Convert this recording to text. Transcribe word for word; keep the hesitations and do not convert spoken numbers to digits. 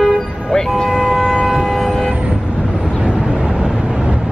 Wait.